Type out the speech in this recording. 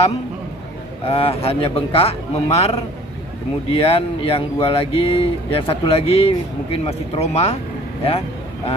Hanya bengkak, memar. Kemudian yang dua lagi, yang satu lagi mungkin masih trauma, ya.